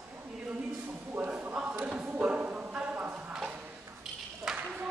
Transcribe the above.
Je wil hem niet van voren, van achteren naar voren, maar uit laten halen.